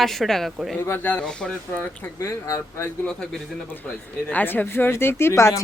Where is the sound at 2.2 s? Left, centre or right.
Left.